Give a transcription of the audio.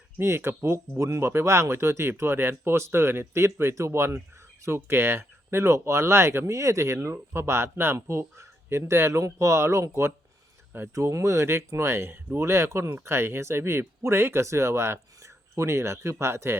มีกระปุกบุญบ่ไปวางไว้ทั่วทีปทั่วแดนโปสเตอร์นี่ติดไว้ทั่วบ่อนสู่แก่ในโลกออนไลน์ก็มีแต่เห็นพระบาทน้ำพุเห็นแต่หลวงพ่ออลงกต จูงมือเด็กน้อยดูแลคนไข้ HIV ผู้ใดก็เชื่อว่า ผู้นี้ล่ะคือพระแท้